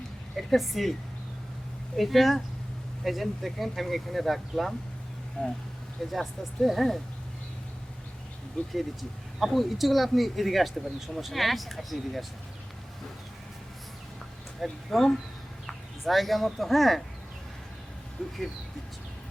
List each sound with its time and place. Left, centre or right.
0.3 s speech: centre
2.0 s speech: centre
5.4 s speech: centre
6.1 s speech: centre
8.7 s speech: centre
14.6 s speech: centre
18.2 s speech: centre